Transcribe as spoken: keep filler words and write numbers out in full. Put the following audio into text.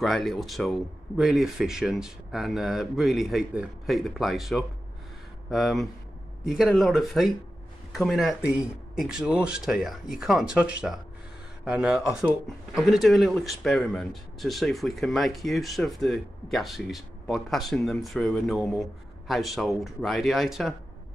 Great little tool, really efficient, and uh, really heat the heat the place up. Um, you get a lot of heat coming out the exhaust here. You can't touch that. And uh, I thought I'm gonna do a little experiment to see if we can make use of the gases by passing them through a normal household radiator.